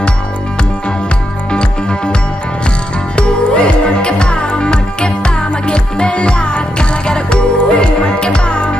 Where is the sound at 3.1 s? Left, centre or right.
Left.